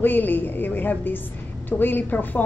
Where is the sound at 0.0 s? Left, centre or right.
Left.